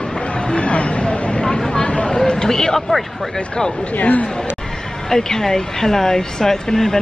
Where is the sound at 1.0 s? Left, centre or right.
Left.